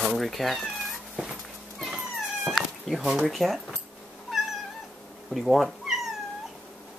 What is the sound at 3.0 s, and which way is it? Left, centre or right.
Speech, centre.